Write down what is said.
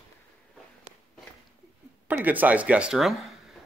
Pretty good sized guest room.